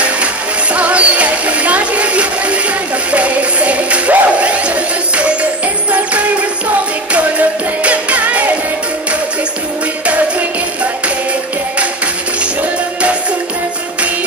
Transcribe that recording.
Sorry, I cannot give you any kind of basic. Just a second, it's my favorite song they're gonna play. And I cannot taste you without drink in my head, yeah. You shouldn't mess some plans with me.